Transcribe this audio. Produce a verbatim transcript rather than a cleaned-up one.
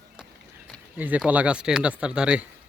এই যে কলা গাছ ট্রেন রাস্তার ধারে।